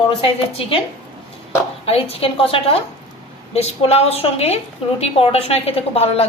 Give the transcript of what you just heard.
বড় সাইজের চিকেন। আর এই চিকেন কষাটা বেশ পোলাওর সঙ্গে, রুটি পরোটার সঙ্গে খেতে খুব ভালো লাগে।